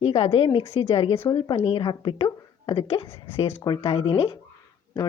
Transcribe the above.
ಈಗ ಅದೇ ಮಿಕ್ಸಿ ಜಾರಿಗೆ ಸ್ವಲ್ಪ ನೀರು ಹಾಕಿಬಿಟ್ಟು ಅದಕ್ಕೆ ಸೇರಿಸ್ಕೊಳ್ತಾ ಇದ್ದೀನಿ. ನೋಡಿ.